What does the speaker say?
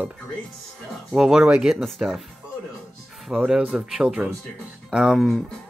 Great stuff. Well, what do I get in the stuff? Photos. Photos of children. Posters.